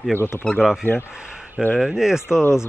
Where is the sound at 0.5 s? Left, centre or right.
Centre.